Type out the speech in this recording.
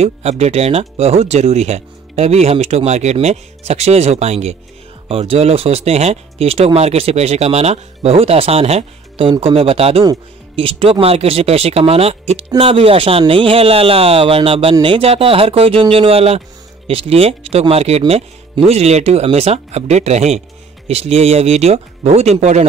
Update रहना बहुत ज़रूरी है, तभी हम स्टॉक मार्केट में सक्सेस हो पाएंगे। और जो लोग सोचते हैं कि स्टॉक मार्केट से पैसे कमाना बहुत आसान है, तो उनको मैं बता दूं कि स्टॉक मार्केट से पैसे कमाना इतना भी आसान नहीं है लाला, वरना बन नहीं जाता हर कोई झुनझुन वाला। इसलिए स्टॉक मार्केट में न्यूज़ रिलेटिव हमेशा अपडेट रहें, इसलिए यह वीडियो बहुत इंपॉर्टेंट।